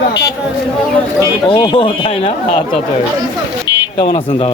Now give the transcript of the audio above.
ও তাই না? আচ্ছা, তো কেমন আছেন তাহলে?